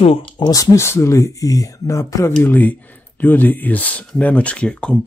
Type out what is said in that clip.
Su osmislili i napravili ljudi iz nemačke kompanije.